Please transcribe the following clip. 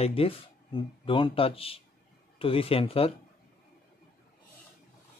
Like this, don't touch to the sensor.